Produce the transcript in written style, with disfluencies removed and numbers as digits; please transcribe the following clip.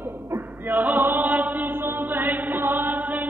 Διὰ τῆς δείγμας.